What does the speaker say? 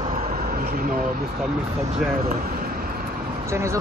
Vicino questo al Messaggero. Ce ne sono.